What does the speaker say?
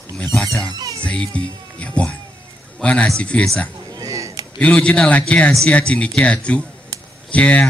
Tumepata zaidi ya Bwana. Bwana asifiwe sana. Hilo jina la Care si ati ni care tu. Care.